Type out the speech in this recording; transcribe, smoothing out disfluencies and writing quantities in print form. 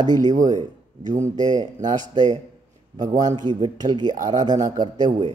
आदि लिए हुए झूमते नाचते भगवान की विट्ठल की आराधना करते हुए।